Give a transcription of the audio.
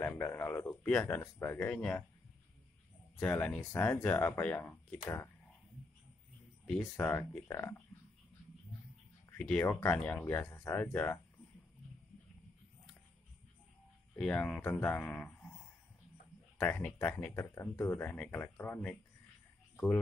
Embel 0 rupiah dan sebagainya. Jalani saja apa yang kita bisa kita videokan yang biasa saja, yang tentang teknik-teknik tertentu, teknik elektronik.